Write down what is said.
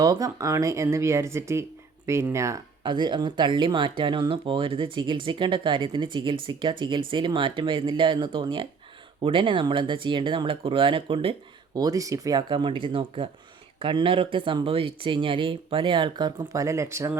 രോഗം ആണ് എന്ന് വിചാരിച്ചിട്ട് പിന്നെ അത് അങ്ങ് തള്ളി മാറ്റാനൊന്നും പോകരുത്. ചികിത്സിക്കേണ്ട കാര്യത്തിന് ചികിത്സിക്കുക. ചികിത്സയിൽ മാറ്റം വരുന്നില്ല എന്ന് തോന്നിയാൽ ഉടനെ നമ്മളെന്താ ചെയ്യേണ്ടത്? നമ്മളെ ഖുർആനെ കൊണ്ട് ഓതി ശിഫയാക്കാൻ വേണ്ടിയിട്ട് നോക്കുക. കണ്ണേറൊക്കെ സംഭവിച്ചു കഴിഞ്ഞാൽ പല ആൾക്കാർക്കും പല ലക്ഷണങ്ങൾ.